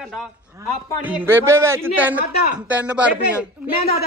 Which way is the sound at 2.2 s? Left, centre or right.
Left.